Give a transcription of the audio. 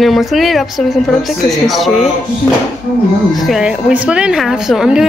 And we're cleaning it up so we can put up the Christmas tree. Okay, we split it in half, so I'm doing